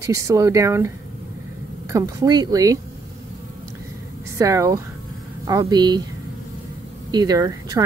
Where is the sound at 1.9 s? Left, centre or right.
Centre.